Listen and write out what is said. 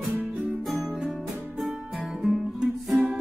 (no speech)